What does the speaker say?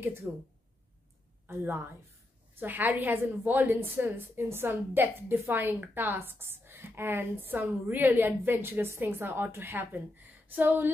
It through alive. So Harry has involved himself in some death-defying tasks and some really adventurous things are ought to happen. So